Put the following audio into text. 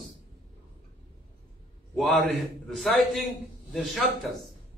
We are reciting their chapters.